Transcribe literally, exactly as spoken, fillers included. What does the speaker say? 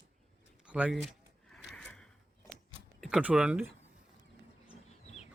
అలాగే ఇక్కడ చూడండి.